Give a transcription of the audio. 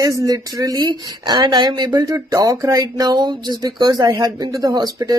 Is literally, and I am able to talk right now just because I had been to the hospital.